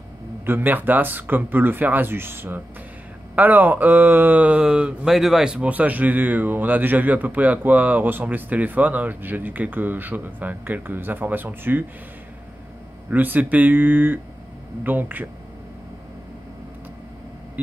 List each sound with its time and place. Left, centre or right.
0.5 s speech: right
13.1 s speech: right